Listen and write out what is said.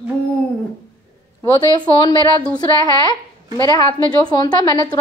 वो तो ये फ़ोन मेरा दूसरा है, मेरे हाथ में जो फ़ोन था मैंने तुरंत।